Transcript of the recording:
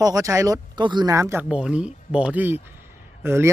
พ่อเขาใช้รถก็คือน้ำจากบ่อนี้บ่อที่ เลี้ยง